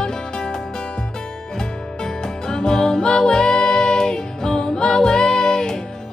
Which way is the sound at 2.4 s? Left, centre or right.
Left.